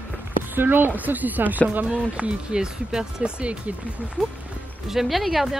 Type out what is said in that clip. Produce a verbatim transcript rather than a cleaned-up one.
Selon, sauf si c'est un chien vraiment qui, qui est super stressé et qui est tout foufou, j'aime bien les garder.